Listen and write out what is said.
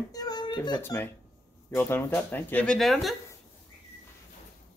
Give that to me. You all done with that? Thank you.